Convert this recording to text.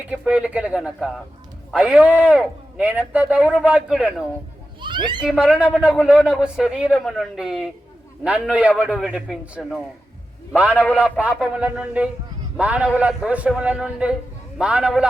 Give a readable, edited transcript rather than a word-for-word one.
పేలికలు గనక అయ్యో నేనెంత దౌర్భాగ్యుడను, ఇట్టి మరణమునకు లోనగు శరీరము నుండి నన్ను ఎవడు విడిపించును? మానవుల పాపముల నుండి, మానవుల దోషముల నుండి, మానవుల.